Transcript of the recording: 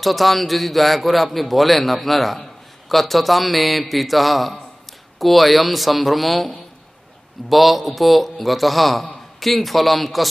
কথতাম যদি দয়া করে আপনি বলেন আপনারা, কথতাম মে পিতা কো অয়ম সম্ভ্রম ব উপগত কিং ফলম।